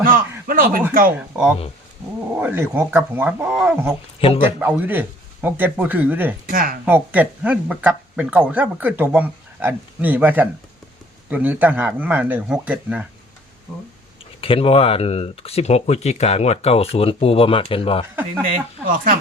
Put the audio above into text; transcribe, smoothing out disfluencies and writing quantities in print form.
เนาะมันออกเป็นเก้า ออกโอ้ยเลขหกกับหัวบ่หก เห็นบ่ 67เอาอยู่ดิ67ปูซื้ออยู่ดิ ค่ะ 67เฮ้ยมันกลับเป็นเก้าซะมันขึ้นตัวบอมอันนี้ว่าซั่นตัวนี้ตั้งหากมันมาใน67นะ เห็นบ่ว่าอัน16พฤศจิกางวด90ปูบ่มักเห็นบ่ นี่ไงออกซ้ำ